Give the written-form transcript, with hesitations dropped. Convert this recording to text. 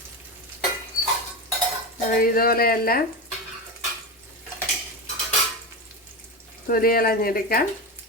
ഇതുപോലെയെല്ലാം തൊലി കളഞ്ഞെടുക്കാം.